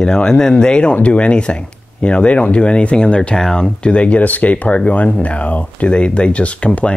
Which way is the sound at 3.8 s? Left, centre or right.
Left.